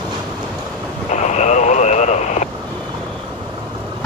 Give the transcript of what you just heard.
11 বলো, 11।